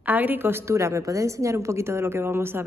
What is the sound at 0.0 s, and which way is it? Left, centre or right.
A woman's voice, centre.